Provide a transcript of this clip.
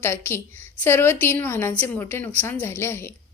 की सर्व तीन वाहनांचे मोठे नुकसान झाले आहे.